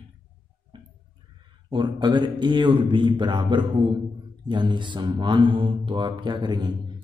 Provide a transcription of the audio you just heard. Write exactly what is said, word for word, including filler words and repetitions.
और अगर ए और बी बराबर हो यानी समान हो तो आप क्या करेंगे?